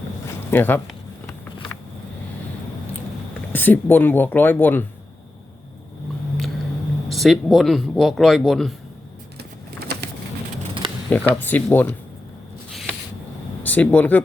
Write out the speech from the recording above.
เนี่ยครับ10บนบวก100บน10บนบวก100บน เนี่ยครับ10บน10บนคือ